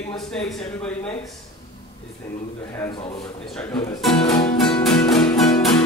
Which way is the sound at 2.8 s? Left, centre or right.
Centre.